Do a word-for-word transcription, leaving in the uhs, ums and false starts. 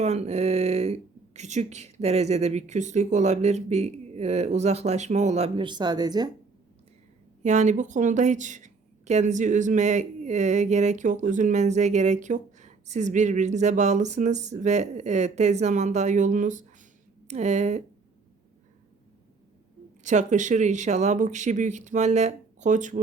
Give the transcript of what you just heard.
An e, küçük derecede bir küslük olabilir, bir e, uzaklaşma olabilir sadece. Yani bu konuda hiç kendinizi üzmeye e, gerek yok, üzülmenize gerek yok. Siz birbirinize bağlısınız ve e, tez zamanda yolunuz e, çakışır inşallah. Bu kişi büyük ihtimalle Koç.